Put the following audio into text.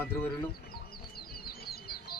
మంత్రివర్యులు.